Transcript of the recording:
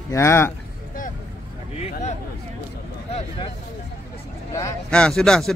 Ya. Nah, sudah.